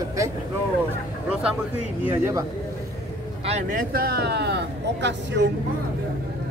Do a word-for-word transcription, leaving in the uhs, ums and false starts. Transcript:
Rosa lleva. En esta ocasión.